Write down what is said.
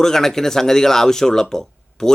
നൂറുകണക്കിന് സംഗതികൾ ആവശ്യമുള്ളപ്പോൾ.